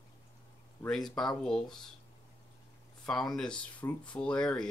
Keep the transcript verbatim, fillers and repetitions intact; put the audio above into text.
Raised by wolves, found this fruitful area.